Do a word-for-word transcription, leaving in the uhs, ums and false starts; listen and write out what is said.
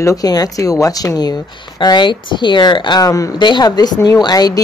Looking at you, watching you. All right, here um, they have this new idea.